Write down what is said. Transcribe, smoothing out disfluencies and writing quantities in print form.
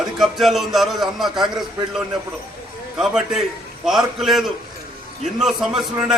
అది కబ్జాలో ఉంది ఆ రోజు అన్న కాంగ్రెస్ పీరియడ్లో ఉన్నప్పుడు. కాబట్టి పార్క్ లేదు, ఎన్నో సమస్యలు ఉన్నాయి.